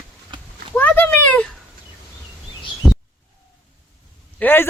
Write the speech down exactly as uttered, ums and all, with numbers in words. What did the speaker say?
কই তুমি? এই।